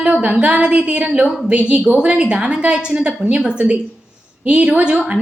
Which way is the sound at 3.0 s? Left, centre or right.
Right.